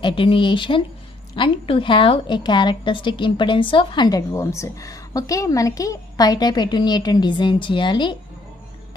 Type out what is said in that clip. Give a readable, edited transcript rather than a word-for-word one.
Attenuation and to have a characteristic impedance of 100 ohms. Okay, మనకి పై type attenuator design చేయాలి.